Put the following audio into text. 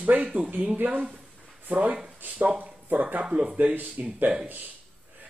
Way to England, Freud stopped for a couple of days in Paris.